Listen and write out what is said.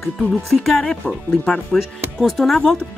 Tudo o que ficar é para limpar depois com acetona à volta.